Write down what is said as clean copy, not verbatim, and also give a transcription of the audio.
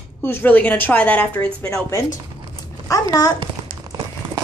Who's really going to try that after it's been opened? I'm not.